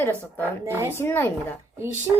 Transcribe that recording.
네. 드렸었던 이 신너입니다. 이 신.